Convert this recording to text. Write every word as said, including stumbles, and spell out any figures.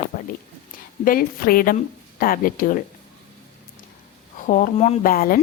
പടി. Well freedom ടാബ്ലറ്റുകൾ, hormone balance.